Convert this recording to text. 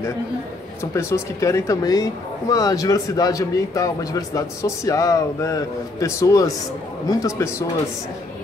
Né? São pessoas que querem também uma diversidade ambiental, uma diversidade social, né? Muitas pessoas.